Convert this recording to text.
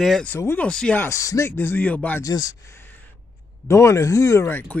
That. So we're gonna see how slick this is by just doing the hood right quick.